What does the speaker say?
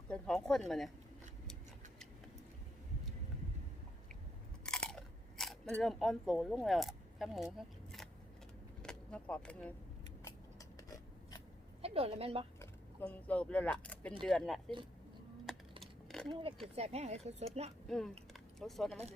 เป็นของคนมาเนี่ย มันเริ่มอ่อนโตลงแล้วอะแคบหมูฮะ มากรอบตรงนี้ เฮ็ดโดนแล้วแม่นบ่ มันเติบเลยล่ะ เป็นเดือนละที่ มันก็กินแซ่บแฮงเลยสดๆ เนาะ สดๆ นะมัน